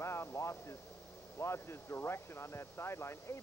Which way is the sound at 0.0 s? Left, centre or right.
Left.